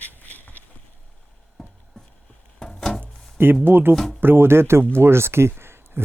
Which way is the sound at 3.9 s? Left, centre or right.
Centre.